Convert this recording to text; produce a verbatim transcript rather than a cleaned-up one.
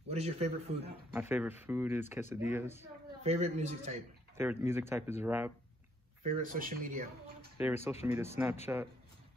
What is your favorite food? My favorite food is quesadillas. Favorite music type? Favorite music type is rap. Favorite social media? Favorite social media is Snapchat.